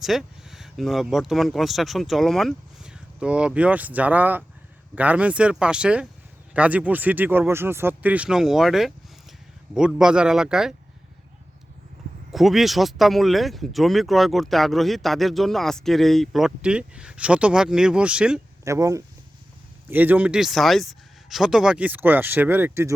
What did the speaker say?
বর্তমান কনস্ট্রাকশন চলমান। তো ভিউয়ার্স, যারা গার্মেন্টসের পাশে গাজীপুর সিটি কর্পোরেশন 36 নং ওয়ার্ডে বোর্ডবাজার এলাকায় খুবই সস্তা মূল্যে জমি ক্রয় করতে আগ্রহী, তাদের জন্য আজকের এই প্লটটি শতভাগ নির্ভরশীল এবং এই জমিটির সাইজ শতভাগ স্কোয়ার শেপের একটি।